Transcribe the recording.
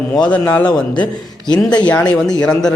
மோதனால வந்து இந்த யானை வந்து இறந்த.